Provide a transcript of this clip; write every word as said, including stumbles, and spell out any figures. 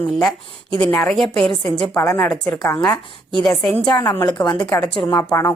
இல்லை. இது நிறைய பேர் செஞ்சு பலன் அடைச்சிருக்காங்க. இதை செஞ்சால் நம்மளுக்கு வந்து கிடச்சிருமா பணம்?